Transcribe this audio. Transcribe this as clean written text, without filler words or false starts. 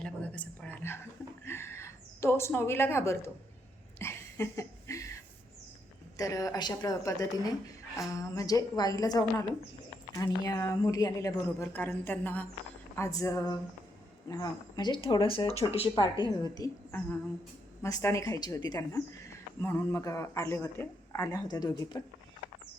बघा कसा पळाला तो, स्नोवीला घाबरतो. तर अशा पद्धतीने म्हणजे वाईला जाऊन आलो आणि मुली आलेल्या बरोबर, कारण त्यांना आज म्हणजे थोडंसं छोटीशी पार्टी हवी होती, मस्तानी खायची होती त्यांना, म्हणून मग आले होते, आल्या होत्या दोघी पण.